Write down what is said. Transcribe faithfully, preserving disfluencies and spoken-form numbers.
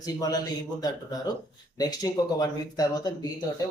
సినిమాలలో ఏముంది అంటున్నారు. నెక్స్ట్ ఇంకొక వన్ వీక్ తర్వాత మీతోటే.